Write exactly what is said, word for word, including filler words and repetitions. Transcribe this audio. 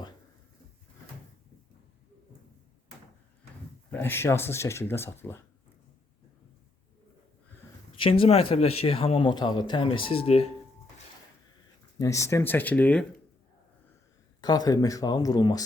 Və əşyasız şəkildə satılır. İkinci mərtəbədəki hamam otağı təmirsizdir. Yəni sistem çəkilib, kafe metlağın vurulması.